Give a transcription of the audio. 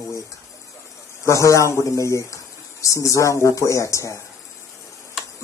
Nimeweka roho yangu, nimeiweka, usingizi wangu upo Airtel.